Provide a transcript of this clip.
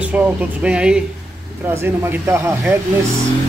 Pessoal, todos bem aí? Trazendo uma guitarra headless.